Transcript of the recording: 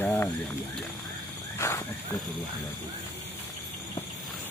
Ya. Astagfirullahaladzim.